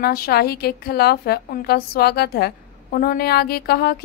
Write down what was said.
तानाशाही के खिलाफ है, उनका स्वागत है। उन्होंने आगे कहा कि।